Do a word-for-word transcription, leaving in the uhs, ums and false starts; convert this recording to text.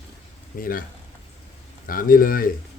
นี่นะ ตามนี้เลย